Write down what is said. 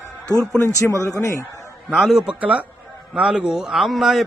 తూర్పు నుంచి మొదలుకొని నాలుగు పక్కల నాలుగు ఆమ్నాయ.